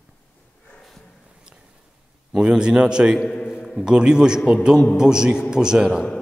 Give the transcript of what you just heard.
Mówiąc inaczej, gorliwość o dom Boży ich pożera.